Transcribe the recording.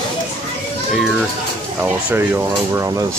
Here, I will show you on over on the other